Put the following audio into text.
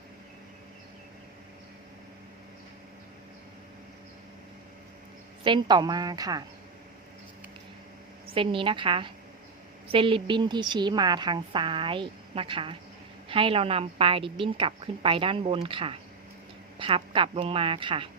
เส้นต่อมาค่ะ เส้นนี้นะคะ เส้นริบบิ้นที่ชี้มาทางซ้ายนะคะ ให้เรานำปลายริบบิ้นกลับขึ้นไปด้านบนค่ะ พับกลับลงมาค่ะ